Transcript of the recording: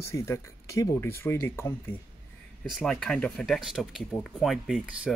See, the keyboard is really comfy. It's like kind of a desktop keyboard, quite big. So.